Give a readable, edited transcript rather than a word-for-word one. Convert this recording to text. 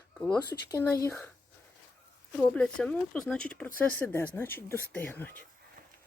Полосочки на їх робляться. Ну, то значить, процес іде, значить, достигнуть.